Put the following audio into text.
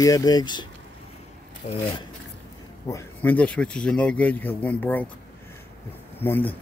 Airbags. Window switches are no good because one broke. One.